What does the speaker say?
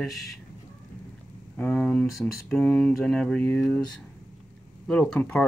Some spoons I never use. Little compartment.